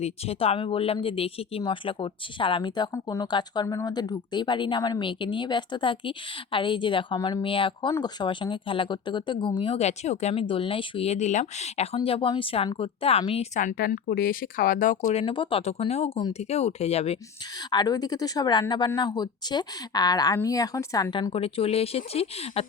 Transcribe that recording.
দিচ্ছে। তো আমি বললাম যে দেখি কি মশলা করছিস। আর আমি তো এখন কোনো কাজকর্মের মধ্যে ঢুকতেই পারি না, আমার মেয়েকে নিয়ে ব্যস্ত থাকি। আর এই যে দেখো আমার মেয়ে এখন সবার সঙ্গে খেলা করতে করতে ঘুমিয়েও গেছে, ওকে আমি দোলনায় শুইয়ে দিলাম। এখন যাব আমি স্নান করতে। আমি স্নান টান করে এসে খাওয়া দাওয়া করে নেবো, ততক্ষণে ও ঘুম থেকে উঠে যাবে। আর ওইদিকে তো সব রান্না বান্না হচ্ছে, আর আমিও এখন স্নান টান করে চলে এসেছি। আর